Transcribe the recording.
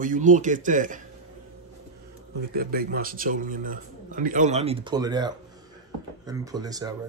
You look at that. Look at that baked mostaccioli in there. Hold on, I need to pull it out. Let me pull this out right.